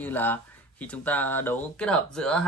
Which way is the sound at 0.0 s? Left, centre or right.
Centre.